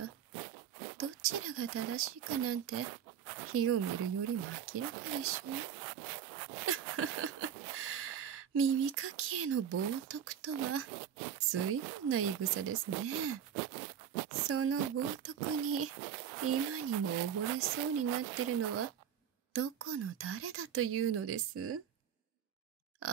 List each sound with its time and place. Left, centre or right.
0.0 s speech: right